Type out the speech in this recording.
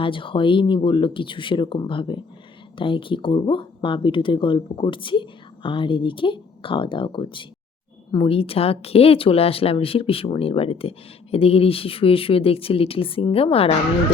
আজ হয়ইনি বললো কিছু সেরকমভাবে। তাই কি করব, মা বেটুতে গল্প করছি আর এদিকে খাওয়া দাওয়া করছি। মুড়ি চা খেয়ে চলে আসলাম ঋষির পিসিমণির বাড়িতে। এদিকে ঋষি শুয়ে শুয়ে দেখছে লিটল সিঙ্গাম, আর আমিও।